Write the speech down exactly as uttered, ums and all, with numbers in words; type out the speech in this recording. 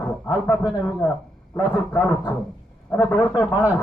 છે. હાલમાં પણ ક્લાસીસ ચાલુ જ છે અને દોડતો માણસ.